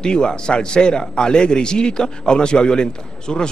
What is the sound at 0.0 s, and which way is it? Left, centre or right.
A man's voice, left.